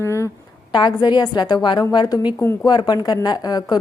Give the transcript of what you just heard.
टाक जरी असला तर वारंवार तुम्ही कुंकू अर्पण करू.